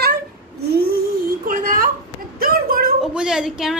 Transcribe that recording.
ই করে দাও, তোর গরু। ও বোঝা যাচ্ছে ক্যামেরা।